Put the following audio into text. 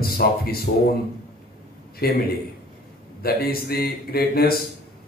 Of his own family. That is the greatness.